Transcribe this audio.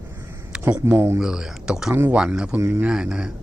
6 โมงเลยอะตกทั้งวันนะพูดง่ายๆนะฮะ